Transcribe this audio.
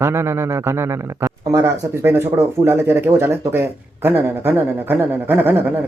ઘના નાના ઘના નાના. અમારા સતીશભાઈનો છોકરો ફૂલ હાલે ત્યારે કેવો ચાલે? તો કે ઘના નાના ઘના નાના ઘના નાના ઘના ઘના ઘના.